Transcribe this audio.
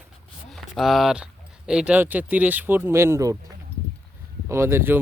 আর এইটা হচ্ছে 30 foot main road আমাদের জমি।